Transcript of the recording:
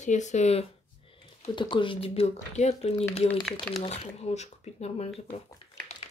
Если вы такой же дебил, как я, то не делайте это нахрен. Лучше купить нормальную заправку.